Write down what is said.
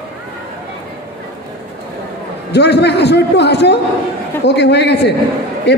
জোরে সবাই হাসো, একটু হাসো। ওকে, হয়ে গেছে।